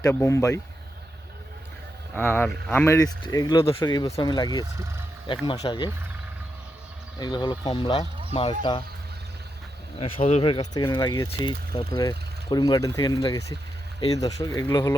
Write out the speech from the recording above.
এটা বোম্বাই। আর আমের এগুলো দর্শক এই বছর আমি লাগিয়েছি এক মাস আগে। এগুলো হলো কমলা, মালটা, সজল ভাইয়ের কাছ থেকে এনে লাগিয়েছি, তারপরে করিম গার্ডেন থেকে এনে লাগিয়েছি। এই দর্শক এগুলো হলো।